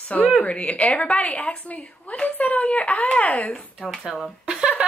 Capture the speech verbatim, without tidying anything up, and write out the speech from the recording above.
So Woo. Pretty. And everybody asks me, what is that on your eyes? Don't tell them.